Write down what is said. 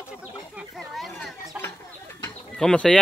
¿Cómo se llama?